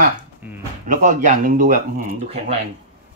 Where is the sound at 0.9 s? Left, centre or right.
Right.